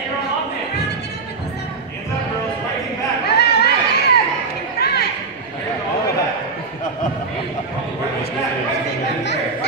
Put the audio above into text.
Hands up, girls. Right team back.